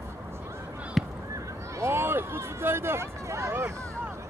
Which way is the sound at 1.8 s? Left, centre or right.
Right.